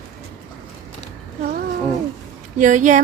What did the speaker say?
เยอะแยะ